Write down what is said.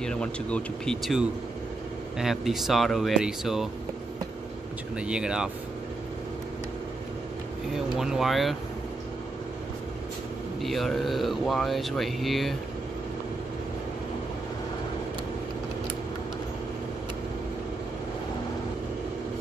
The other one to go to P2. I have desoldered already, so I'm just gonna yank it off. Here, one wire. The other wire is right here.